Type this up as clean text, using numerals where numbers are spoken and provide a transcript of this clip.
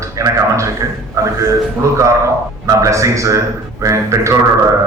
எனக்கு அமைஞ்சிருக்கு. அதுக்கு முழு காரணம் நான் பிளெஸ்ஸிங்ஸு, என் பெற்றோரோட.